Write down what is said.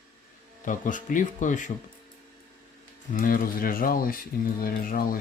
Також плівкою, щоб не розряджались і не заряджались.